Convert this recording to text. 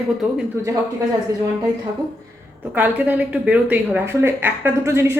হতো, কিন্তু যাই হোক ঠিক আছে, আজকে জোয়ানটাই থাকুক। তো কালকে তাহলে একটু বেরোতেই হবে। আসলে একটা দুটো জিনিসের।